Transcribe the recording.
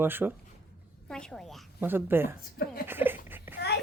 আসো। মাসুদ ভাইয়া।